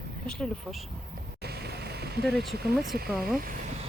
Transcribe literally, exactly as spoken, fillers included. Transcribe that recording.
Пошли, Люфош. До речі, кому цікаво,